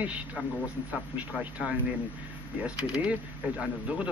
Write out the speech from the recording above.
Nicht am großen Zapfenstreich teilnehmen. Die SPD hält eine Würde.